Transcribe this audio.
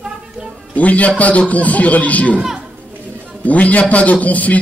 Où il n'y a pas de conflit religieux, où il n'y a pas de conflit.